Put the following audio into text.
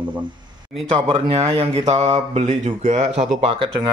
Teman-teman. Ini choppernya yang kita beli juga satu paket dengan.